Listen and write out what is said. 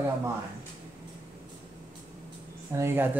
I got mine. And then you got